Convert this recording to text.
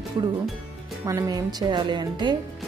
ఇప్పుడు మనం ఏం చేయాలి అంటే,